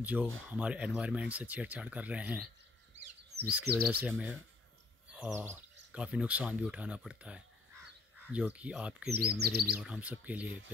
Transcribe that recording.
जो हमारे एनवायरनमेंट से छेड़छाड़ कर रहे हैं, जिसकी वजह से हमें काफ़ी नुकसान भी उठाना पड़ता है, जो कि आपके लिए, मेरे लिए और हम सब के लिए।